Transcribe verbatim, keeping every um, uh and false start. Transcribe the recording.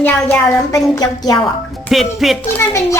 ยาวๆแล้วมันเป็นเกลียวๆอ่ะ ผิดผิด ที่มันเป็น